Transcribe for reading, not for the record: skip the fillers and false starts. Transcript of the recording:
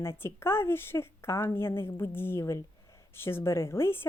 Найцікавіших кам'яних будівель, що збереглися.